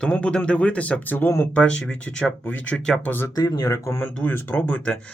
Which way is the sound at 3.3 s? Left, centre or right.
Left.